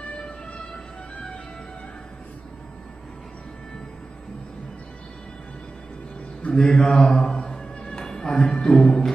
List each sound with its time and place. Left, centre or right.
1.1 s music: left
6.5 s speech: centre
7.1 s music: centre